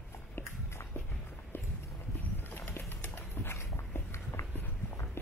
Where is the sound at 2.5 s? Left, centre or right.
Left.